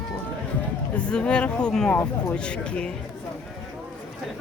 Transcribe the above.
Зверху мавпочки.